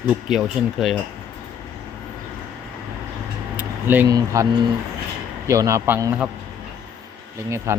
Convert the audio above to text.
ลูกเกี่ยวเช่นเคยครับ เล็งทัน เกี่ยวนาปังนะครับ เล็งให้ทัน